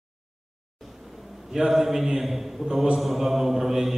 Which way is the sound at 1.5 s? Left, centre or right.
Centre.